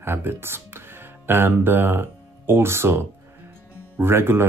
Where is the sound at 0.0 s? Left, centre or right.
Right.